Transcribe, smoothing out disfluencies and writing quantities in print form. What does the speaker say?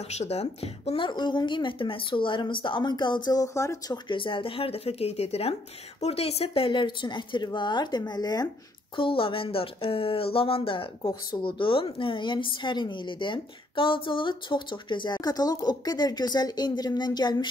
Yaxşıdır. Bunlar uyğun qiymətli məhsullarımızdır, amma qalıcılıqları çox gözəldir. Hər dəfə qeyd edirəm. Burada isə bəylər üçün ətir var. Deməli, Cool Lavender, lavanda qoxusuludur. Yəni sərin iylidir. Qalıcılığı çox-çox gözəl. Kataloq o qədər gözəl endirimdən gəlmişdi.